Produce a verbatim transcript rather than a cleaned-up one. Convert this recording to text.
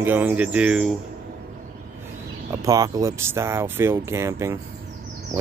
Going to do apocalypse style field camping.